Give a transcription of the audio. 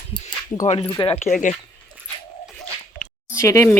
ঘরে ঢুকে রাখি আগে। সেরে।